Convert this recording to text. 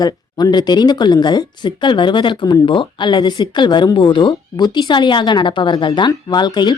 ஒன்று தெரிந்து கொள்ளுங்கள், சிக்கல் வருவதற்கு முன்போ அல்லது சிக்கல் வரும்போதோ புத்திசாலியாக நடப்பவர்கள்தான் வாழ்க்கையில்.